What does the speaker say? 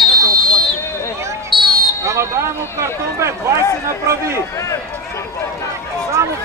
Ама дай му картон, бе, 20 направи! Само.